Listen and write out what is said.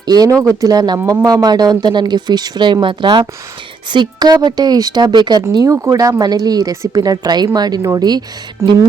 ಏನೋ ಗೊತ್ತಿಲ್ಲ, ನಮ್ಮಮ್ಮ ಮಾಡೋ ಅಂತ ನನಗೆ ಫಿಶ್ ಫ್ರೈ ಮಾತ್ರ ಸಿಕ್ಕಾಪಟ್ಟೆ ಇಷ್ಟ. ಬೇಕಾದ್ರೆ ನೀವು ಕೂಡ ಮನೇಲಿ ಈ ರೆಸಿಪಿನ ಟ್ರೈ ಮಾಡಿ ನೋಡಿ. ನಿಮಗೆ.